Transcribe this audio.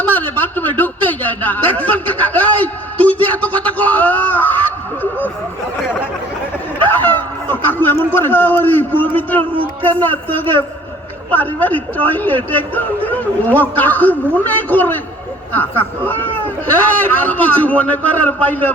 আমার বাথরুমে ঢুকতেই যায় না। দেখছেন কাকা, এই তুই যে এত কথা কর, তো কাকু এমন করে। ওরে পবিত্র মুখটা না তোকে পারিবারিক টয়লেট একদম। ও কাকু মনে করে। কাকু এই আর কিছু মনে করার পাইলে।